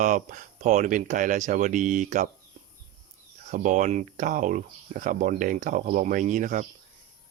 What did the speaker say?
พ่อนี่เป็นไก่ราชาวดีกับ บอลเก่านะครับบอลแดงเก่าเขาบอกมาอย่างนี้นะครับ